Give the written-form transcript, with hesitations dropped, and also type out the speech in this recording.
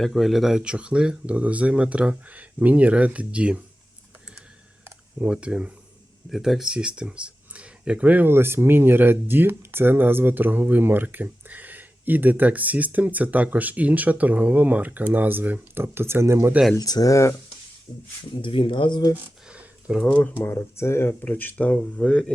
Як виглядають чохли до дозиметра Mini Red D. От він. Detect Systems. Як виявилось, Mini Red D — це назва торгової марки. І Detect System — це також інша торгова марка назви. Тобто це не модель, це дві назви торгових марок. Це я прочитав в